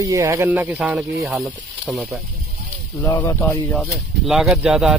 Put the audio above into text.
ये है गन्ना किसान की हालत समय पर। लागत आ रही ज्यादा। लागत ज्यादा।